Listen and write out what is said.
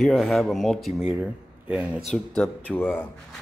Here I have a multimeter and it's hooked up to a